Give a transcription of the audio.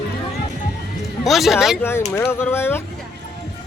શું છે બેન? મેળો કરવા આવ્યા?